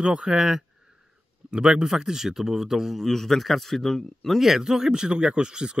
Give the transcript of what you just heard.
Trochę, no bo jakby faktycznie, to już w wędkarstwie, no nie, trochę by się to jakoś wszystko